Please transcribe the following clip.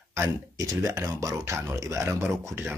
And itelu be Adama Barrow taa noo la, i be Adama Barrow coup d'État